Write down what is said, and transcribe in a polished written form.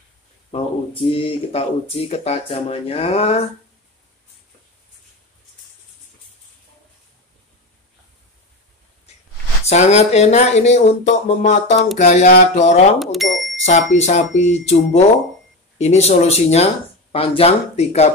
Mau uji, kita uji ketajamannya. Sangat enak ini untuk memotong gaya dorong untuk sapi-sapi jumbo. Ini solusinya panjang 30.